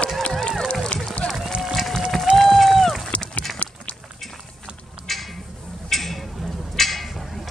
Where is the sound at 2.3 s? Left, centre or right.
Centre.